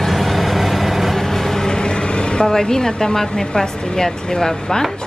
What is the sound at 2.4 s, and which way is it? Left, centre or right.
Speech, centre.